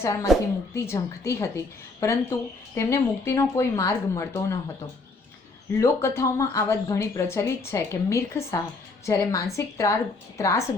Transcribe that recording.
અત્યાચારમાંથી મુક્તિ ઝંખતી હતી, પરંતુ તેમને મુક્તિનો કોઈ માર્ગ મળતો ન હતો. લોકકથાઓમાં આ વાત ઘણી પ્રચલિત છે કે મીરખ શાહ જ્યારે માનસિક ત્રાસ.